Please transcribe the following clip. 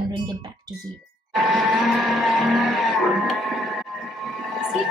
Bring it back to 0. See.